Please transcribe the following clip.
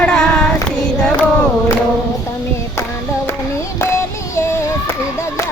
સિદ્ધ બોલો. તમે પાંડવોની ડેલીએ સિદ્ધ.